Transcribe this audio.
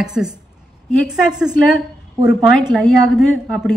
Axis. X ஆக்சிஸில் ஒரு point லை ஆகுது. அப்படி.